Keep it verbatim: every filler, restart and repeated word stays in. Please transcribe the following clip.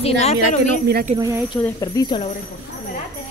Mira, mira, que no, mira que no haya hecho desperdicio a la hora de cortar.